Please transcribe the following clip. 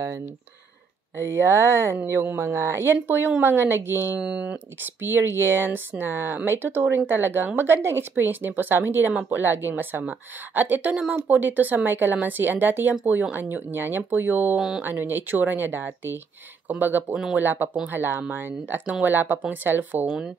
Ayan, yan po yung mga naging experience na maituturing talagang magandang experience din po sa amin, hindi naman po laging masama. At ito naman po dito sa may kalamansian, dati yan po yung anyo niya, yan po yung ano niya, itsura niya dati. Kumbaga po nung wala pa pong halaman at nung wala pa pong cellphone.